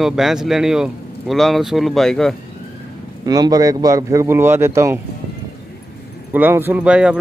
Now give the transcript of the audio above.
हो, भैंस लेनी हो, गुलाम रसूल भाई का नंबर एक बार फिर बुलवा देता हूँ। गुलाम रसूल भाई, अपना।